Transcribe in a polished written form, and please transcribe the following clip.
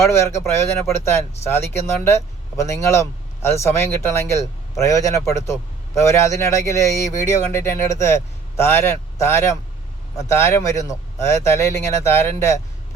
ഒരുപാട് പേർക്ക് പ്രയോജനപ്പെടുത്താൻ സാധിക്കുന്നുണ്ട്. അപ്പം നിങ്ങളും അത് സമയം കിട്ടണമെങ്കിൽ പ്രയോജനപ്പെടുത്തും. ഇപ്പോൾ അതിനിടയ്ക്കിൽ ഈ വീഡിയോ കണ്ടിട്ട് എന്റെ അടുത്ത് താരം വരുന്നു. അതായത് തലയിലിങ്ങനെ താരന്റെ